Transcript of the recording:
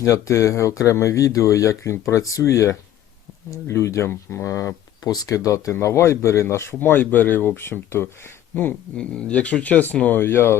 Зняти окреме відео, як він працює людям, поскидати на вайбери, на шмайбери, в общем-то. Ну, якщо чесно, я